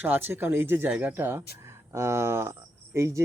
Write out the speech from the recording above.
আছে, কারণ এই যে জায়গাটা, এই যে।